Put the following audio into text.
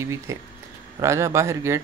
भी थे। राजा बाहर गेट।